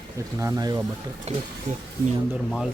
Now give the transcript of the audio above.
એક નાના એવા બટર કેકની અંદર માલ.